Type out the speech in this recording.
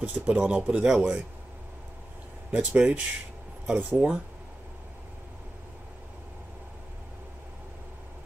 To put on, I'll put it that way. Next page, out of 4.